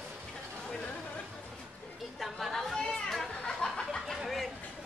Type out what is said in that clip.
Bueno, y tan barato que está. A ver.